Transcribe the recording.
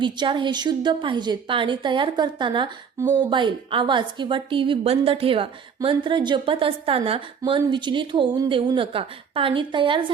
विचार हे शुद्ध पाहिजेत. पाणी तयार करताना मोबाईल आवाज किंवा TV बंद ठेवा. मंत्र जपत असताना मन विचलित होऊन देऊ नका. पाणी तयार.